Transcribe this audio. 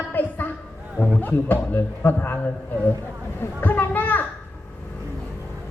ไปซะ โอ้ชื่อเหมาะเลย เข้าทางเลย เออ คนนั้นน่ะ